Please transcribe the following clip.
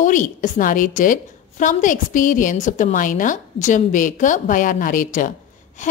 Story is narrated from the experience of the miner Jim Baker by our narrator.